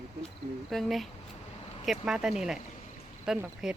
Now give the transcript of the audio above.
เบิ่งนี่ เก็บมาแต่นี่แหละ ต้นบักเผ็ด